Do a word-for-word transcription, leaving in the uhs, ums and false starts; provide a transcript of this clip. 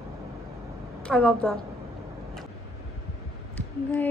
I love that.